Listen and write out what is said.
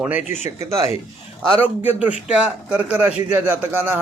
होण्याची शक्यता आहे. आरोग्यदृष्ट्या कर्क राशीच्या जातकांना.